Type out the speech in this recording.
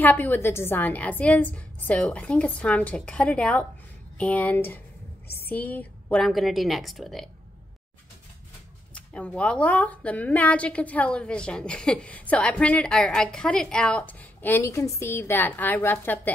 Happy with the design as is, so I think it's time to cut it out and see what I'm going to do next with it. And voila, the magic of television. So I cut it out, and you can see that I roughed up the